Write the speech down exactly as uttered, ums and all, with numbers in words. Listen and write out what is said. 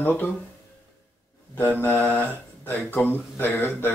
Auto, dan, uh, dan, kom, dan, dan.